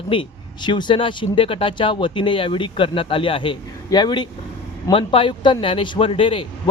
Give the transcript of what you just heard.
मागणी शिवसेना शिंदे गटाच्या वतीने यावेळी करण्यात आली आहे. यावेळी मनपा आयुक्त ज्ञानेश्वर डेरे व